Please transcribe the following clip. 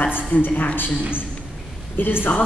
And actions. It is also